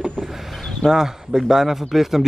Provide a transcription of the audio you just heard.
Nou, ben ik bijna verplicht om die.